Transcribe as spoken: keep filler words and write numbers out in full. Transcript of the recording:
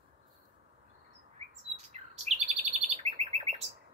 (no speech)